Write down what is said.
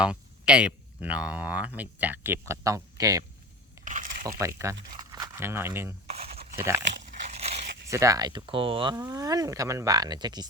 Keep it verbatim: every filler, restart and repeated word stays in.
ต้องเก็บเนาะไม่อยากเก็บก็ต้องเก็บ พวกไปก่อน ยังหน่อยนึงเสียดาย เสียดายทุกคนคำมันบานนะจะกี่